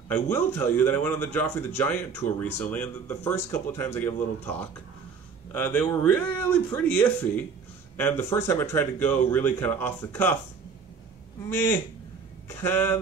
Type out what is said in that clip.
I will tell you that I went on the Joffrey the Giant tour recently, and the first couple of times I gave a little talk, they were really pretty iffy. And the first time I tried to go really kind of off the cuff, meh, kind